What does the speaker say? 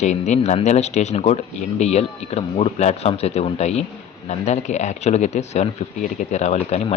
అయింది. Nandyal station code NDL. ఇక్కడ 3 platforms అయితే ఉంటాయి. నంద్యాలకి యాక్చువల్గా అయితే 7:58కి అయితే రావాలి, కానీ.